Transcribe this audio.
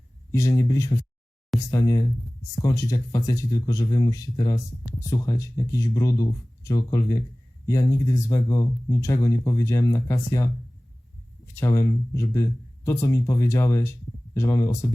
I że nie byliśmy w stanie skończyć jak faceci, tylko że wy musicie teraz słuchać jakichś brudów, czegokolwiek. Ja nigdy złego niczego nie powiedziałem na Kasja. Chciałem, żeby to, co mi powiedziałeś, że mamy o sobie.